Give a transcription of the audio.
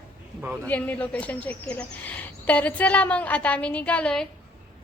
यांनी location check केलं. तर चला मग, आता आम्ही निघालोय.